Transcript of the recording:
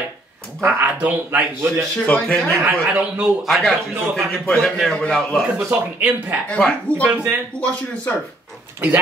I don't like what that, So shit like that. can you put, I don't know. I got you. So can you put him there without love? Because we're talking impact. And Right. You feel what I'm saying? Who ushered in Surf? Exactly.